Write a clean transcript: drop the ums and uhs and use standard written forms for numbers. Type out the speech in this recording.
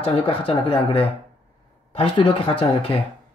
갔잖아. 여기까지 갔잖아. 그래, 안 그래? 다시 또 이렇게 갔잖아. 이렇게.